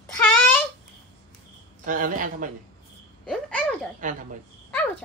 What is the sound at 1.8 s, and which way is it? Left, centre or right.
Speech, right.